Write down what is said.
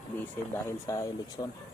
Busy dahil sa eleksyon.